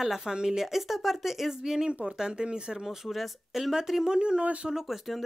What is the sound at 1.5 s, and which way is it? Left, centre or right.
Speech, centre.